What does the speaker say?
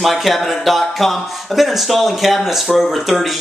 mycabinet.com. I've been installing cabinets for over 30